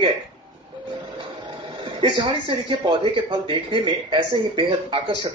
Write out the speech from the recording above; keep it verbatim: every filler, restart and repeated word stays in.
गए। इस झाड़ी से लिखे पौधे के फल देखने में ऐसे ही बेहद आकर्षक।